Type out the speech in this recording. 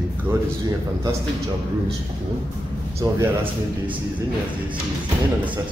Good. It's doing a fantastic job. Room's cool. Some of you are asking if the AC is in. Yes, the AC is in on the.